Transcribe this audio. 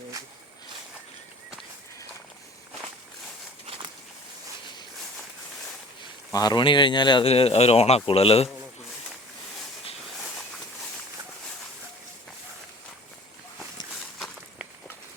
6 മണി കഴിഞ്ഞാൽ അത് അവർ ഓണാക്കുള്ളൂ അല്ലേ?